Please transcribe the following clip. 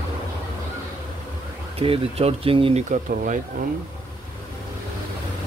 Okay, the charging indicator light on.